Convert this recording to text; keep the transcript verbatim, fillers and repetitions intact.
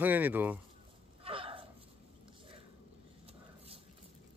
성현이도.